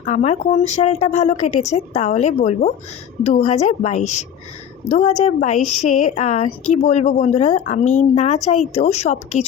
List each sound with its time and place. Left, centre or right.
0.0 s a woman's voice: left